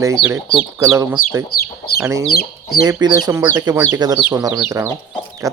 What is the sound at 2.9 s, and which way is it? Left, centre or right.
Speech, right.